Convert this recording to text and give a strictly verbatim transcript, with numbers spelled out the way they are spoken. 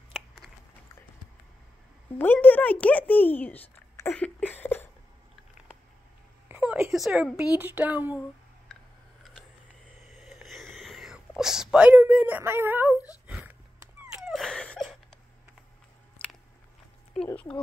When did I get these? Why is there a beach towel? Spider-Man at my house? Just go.